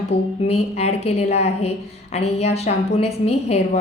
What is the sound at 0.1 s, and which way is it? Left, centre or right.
Speech, left.